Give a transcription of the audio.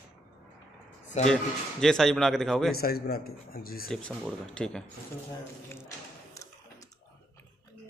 ये साइज बना के दिखाओगे? ये साइज बना के, हाँ जी। जिप्सम बोर्ड का, ठीक है।